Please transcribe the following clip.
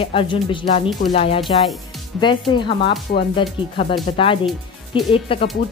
अर्जुन बिजलानी को लाया जाए। वैसे हम आपको अंदर की खबर बता दें कि एकता कपूर।